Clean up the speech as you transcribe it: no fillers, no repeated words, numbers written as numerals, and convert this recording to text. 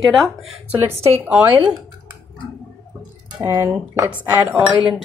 Up. So let's take oil and let's add oil into